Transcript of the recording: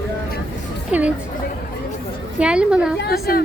Evet. Yerli malı haftasında.